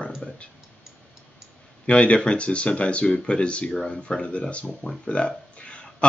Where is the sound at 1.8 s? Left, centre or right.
Left.